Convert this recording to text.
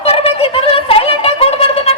ಬರ್ಬೇಕು, ಈ ತರ ಸೈಲೆಂಟ್ ಆಗಿ ಕೊಡ್ಬಾರ್ದು.